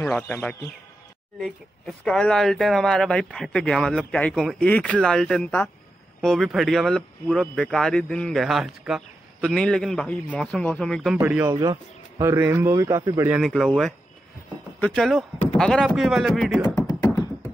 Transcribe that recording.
उड़ाते हैं बाकी। लेकिन इसका लालटेन हमारा भाई फट गया, मतलब क्या ही कहूँ, एक लालटेन था वो भी फट गया, मतलब पूरा बेकार ही दिन गया आज का तो नहीं। लेकिन भाई मौसम वौसम एकदम बढ़िया हो गया और रेनबो भी काफ़ी बढ़िया निकला हुआ है। तो चलो, अगर आपको ये वाला वीडियो।